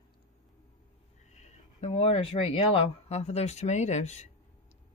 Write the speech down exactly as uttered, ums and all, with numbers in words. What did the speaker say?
The water's right yellow off of those tomatoes.